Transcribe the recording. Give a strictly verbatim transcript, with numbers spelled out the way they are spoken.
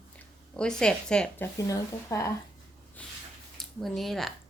โอ้ยแสบแสบจ้ะพี่น้องเจ้าค่ะ มื้อนี้ล่ะ